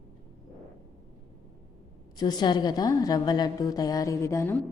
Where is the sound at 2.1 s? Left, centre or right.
Centre.